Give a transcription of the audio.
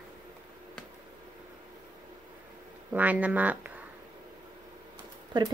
Line them up. Put a